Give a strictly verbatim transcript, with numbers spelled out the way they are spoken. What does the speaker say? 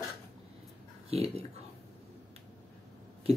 ये देखो।